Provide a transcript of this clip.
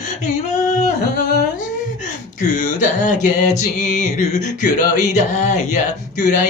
今砕け散る黒いダイヤ暗。